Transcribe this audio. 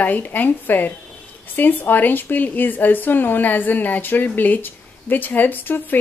Light and fair. Since orange peel is also known as a natural bleach, which helps to